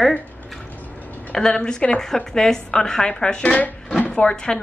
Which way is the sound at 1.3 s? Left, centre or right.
Centre.